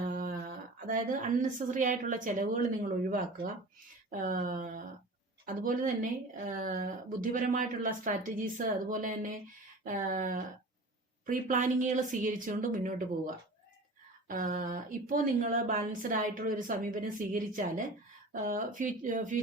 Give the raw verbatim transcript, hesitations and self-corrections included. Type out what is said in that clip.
അതായത് അൺനെസസറി ആയിട്ടുള്ള ചെലവുകൾ നിങ്ങൾ ഒഴിവാക്കുക. അതുപോലെ തന്നെ ബുദ്ധിപരമായിട്ടുള്ള സ്ട്രാറ്റജീസ്, അതുപോലെ തന്നെ പ്രീ പ്ലാനിങ്ങുകൾ സ്വീകരിച്ചുകൊണ്ട് മുന്നോട്ട് പോവുക. ഇപ്പോൾ നിങ്ങൾ ബാലൻസ്ഡ് ആയിട്ടുള്ള ഒരു സമീപനം സ്വീകരിച്ചാൽ ഫ്യൂ.